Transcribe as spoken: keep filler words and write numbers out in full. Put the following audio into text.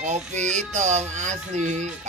Kopi hitam asli.